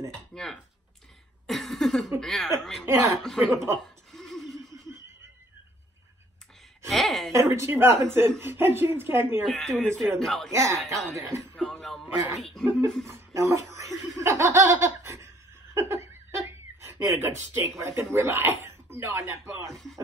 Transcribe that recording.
It. Yeah. Yeah. Yeah. And Edward G. Robinson and James Cagney are doing this with me. Collagen. Yeah, collagen. No, muscle meat. No, need a good steak with a good ribeye. No, on that bone.